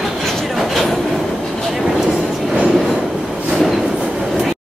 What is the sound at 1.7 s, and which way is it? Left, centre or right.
Vehicle, centre.